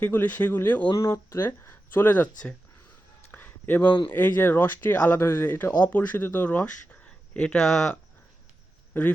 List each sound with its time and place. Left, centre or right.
0.0 s speech: left
0.9 s speech: left; by 2.6 s centre
3.3 s a sound: left
4.1 s speech: left
7.3 s speech: centre
8.9 s speech: left